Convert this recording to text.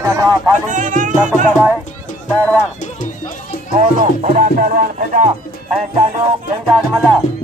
خالي سڀ دٻائي پهلوان ڪولو هيڏانهن پهلوان فدا ۽ چانڊيو امداد ملاح.